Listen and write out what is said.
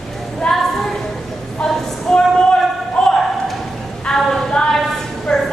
Plastered on the scoreboard or our lives.